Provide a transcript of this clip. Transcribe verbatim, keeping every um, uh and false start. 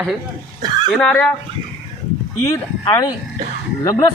आहे. येणाऱ्या ईद आणि लग्न.